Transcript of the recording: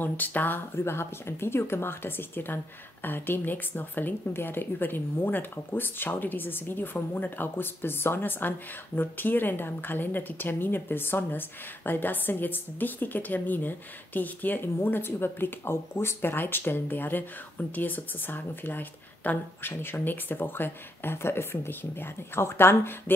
Und darüber habe ich ein Video gemacht, das ich dir dann demnächst noch verlinken werde über den Monat August. Schau dir dieses Video vom Monat August besonders an, notiere in deinem Kalender die Termine besonders, weil das sind jetzt wichtige Termine, die ich dir im Monatsüberblick August bereitstellen werde und dir sozusagen vielleicht dann wahrscheinlich schon nächste Woche veröffentlichen werde. Auch dann